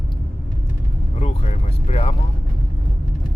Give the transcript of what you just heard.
Рухаємось прямо.